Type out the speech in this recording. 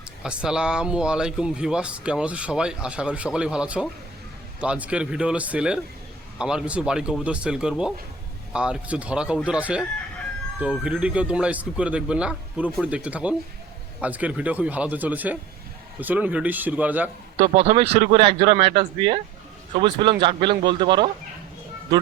আসসালামু আলাইকুম ভিউয়ার্স, কেমন আছো সবাই? আশা করি সকলেই ভালো আছো। তো আজকের ভিডিও হলো সেলের। আমার কিছু বাড়ি কবুতর সেল করব আর কিছু ধরা কবুতর আছে। তো ভিডিওটিকেও তোমরা স্কিপ করে দেখবেন না, পুরোপুরি দেখতে থাকুন। আজকের ভিডিও খুবই ভালো হতে চলেছে। তো চলুন ভিডিওটি শুরু করা যাক। তো প্রথমেই শুরু করে এক জোড়া ম্যাটাস দিয়ে, সবুজ পিলং জাক পিলং বলতে পারো।